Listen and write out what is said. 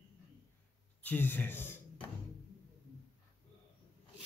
Jesus.